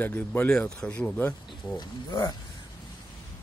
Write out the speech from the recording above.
Я, говорит, болею, отхожу, да? О. Да.